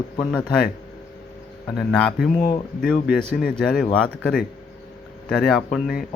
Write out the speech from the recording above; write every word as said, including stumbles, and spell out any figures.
ઉત્પન્ન થાય અને નાભીમાં દેવ બેસીને જ્યારે વાત કરે ત્યારે આપણને.